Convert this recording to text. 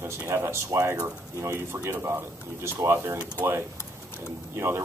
You have that swagger, you forget about it. You just go out there and you play. And, you know, there